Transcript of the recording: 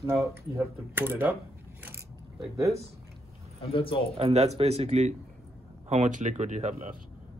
Now you have to pull it up like this. And that's all. And that's basically how much liquid you have left.